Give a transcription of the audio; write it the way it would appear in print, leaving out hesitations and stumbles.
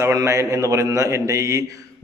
79 എന്ന് പറയുന്ന എന്റെ ഈ